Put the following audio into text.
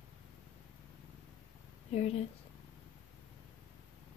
There it is.